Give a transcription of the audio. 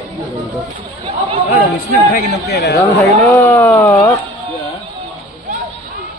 Rongtaigenok.